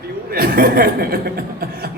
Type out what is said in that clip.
บิ้วเนี่ย